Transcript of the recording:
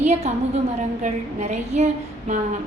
கமுகு மரங்கள், நிறைய.